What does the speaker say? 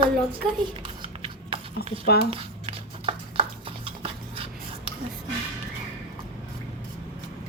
Nalagay. Ako pa.